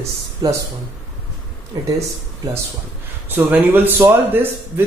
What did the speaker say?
Plus 1. It is plus 1. So when you will solve this with